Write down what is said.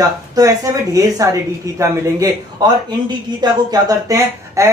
तो ऐसे में ढेर सारे डी थीटा मिलेंगे और इन डी थीटा को क्या करते हैं,